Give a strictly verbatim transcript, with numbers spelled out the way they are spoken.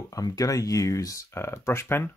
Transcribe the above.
I'm gonna use a brush pen.